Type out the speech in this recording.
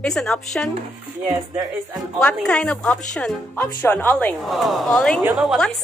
Is an option? Yes, there is an What kind of option? Option, oling. Oling? You know what is